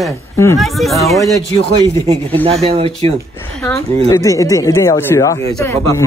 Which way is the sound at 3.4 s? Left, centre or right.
Centre.